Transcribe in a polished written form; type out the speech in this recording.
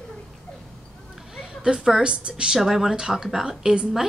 The first show I want to talk about is My